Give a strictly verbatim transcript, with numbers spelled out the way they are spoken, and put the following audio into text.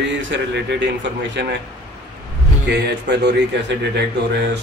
से related information है कि एच पाइलोरी कैसे डिटेक्ट हो रहे हैं।